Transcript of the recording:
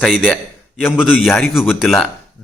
ಇದೆ ಎಂಬುದು ಯಾರಿಗೂ ಗೊತ್ತಿಲ್ಲ.